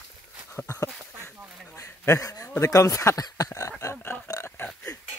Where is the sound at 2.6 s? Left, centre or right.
Left.